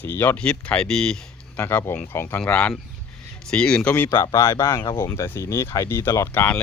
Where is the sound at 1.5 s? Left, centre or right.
Left.